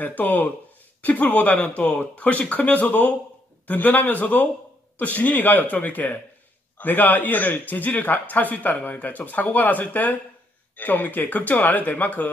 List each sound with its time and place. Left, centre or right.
0.0 s a man's voice: left